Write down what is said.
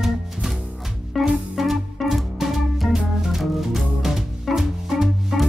(no speech)